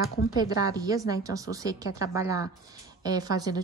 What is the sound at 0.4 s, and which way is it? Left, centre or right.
A woman's voice, centre.